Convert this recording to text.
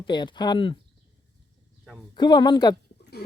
8,000 คือว่ามันก็